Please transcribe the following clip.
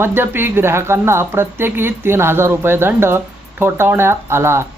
मद्यपी ग्राहकांना प्रत्येकी 3000 रुपये दंड ठोठावण्यात आला.